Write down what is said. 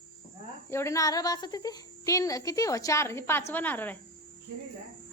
एवढे नारळ बास होते ते तीन किती हो, चार, हे पाचवा नारळ आहे.